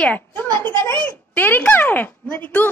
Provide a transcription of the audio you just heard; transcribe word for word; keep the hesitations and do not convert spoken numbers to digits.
है। तेरी का है? तू।